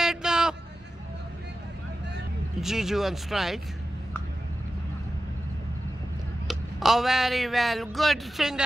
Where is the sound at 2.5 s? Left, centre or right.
Centre.